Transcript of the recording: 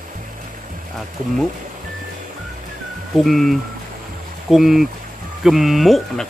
กุมมุ กุงกึมมุนะ